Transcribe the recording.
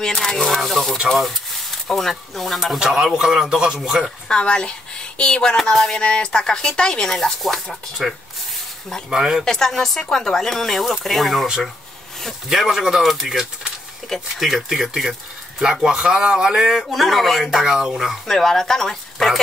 Viene ahí un antojo, un chaval. O una embarazada. Un chaval buscando un antojo a su mujer. Ah, vale. Y bueno, nada, viene en esta cajita y vienen las cuatro aquí. Sí. Vale. Vale. Esta, no sé cuánto valen, 1 euro creo. Uy, no lo sé. Ya hemos encontrado el ticket. Ticket. Ticket, ticket, ticket. La cuajada vale 1,90 cada una. Hombre, barata no es. Pero es que